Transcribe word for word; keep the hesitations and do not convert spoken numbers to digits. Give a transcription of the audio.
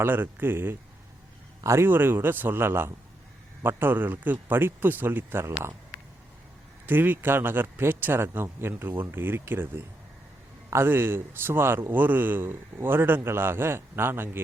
பலருக்கு அறிவுரை கூட சொல்லலாம், மற்றவர்களுக்கு படிப்பு சொல்லித்தரலாம். திருவிக நகர் பேச்சரங்கம் என்று ஒன்று இருக்கிறது. அது சுமார் ஒரு வருடங்களாக நான் அங்கே.